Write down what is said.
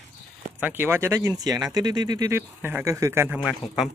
สังเกตว่าจะได้ยินเสียงดังตึ๊ดๆๆๆนะฮะก็คือการทำงานของปั๊ม